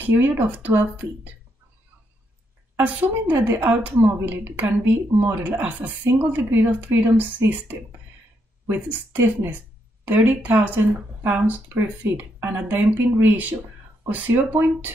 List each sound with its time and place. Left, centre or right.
0.0 s a woman's voice: right
2.9 s a woman's voice: centre